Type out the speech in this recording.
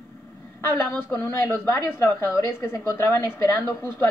Hablamos con uno de los varios trabajadores que se encontraban esperando justo al